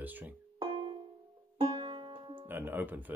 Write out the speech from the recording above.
String, an open first.